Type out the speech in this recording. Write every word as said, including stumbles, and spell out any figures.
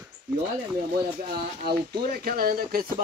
E olha, meu amor, a, a altura que ela anda com esse